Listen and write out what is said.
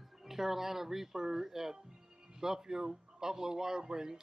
Carolina Reaper at Buffalo Wild Wings.